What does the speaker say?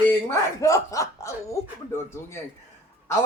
ก่งมาก โอ้โหมันโดดสูงแฮง